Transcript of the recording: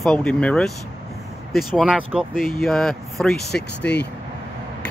Folding mirrors. This one has got the 360.